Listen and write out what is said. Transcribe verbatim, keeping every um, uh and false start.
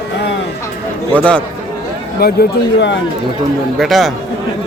কদাত? বা নতুন জোয়ান। নতুন জন। বেটা?